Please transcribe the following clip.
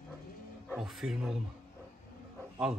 Aferin oğluma. Al.